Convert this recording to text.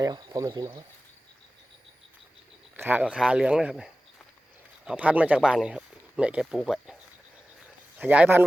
พ่อแม่พี่น้อง ขากับขาเหลืองนะครับ เอาพันธุ์มาจากบ้านนี่ครับแม่แกปลูกไว้ ขยายพันธุ์